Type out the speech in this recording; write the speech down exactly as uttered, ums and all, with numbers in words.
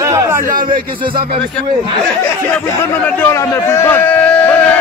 L'argent américain, ça fait me tuer. Si vous pouvez nous mettre dehors là, mais pour.